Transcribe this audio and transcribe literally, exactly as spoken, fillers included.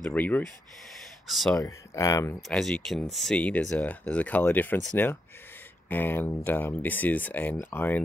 The reroof. So um, as you can see, there's a there's a color difference now, and um, this is an iron.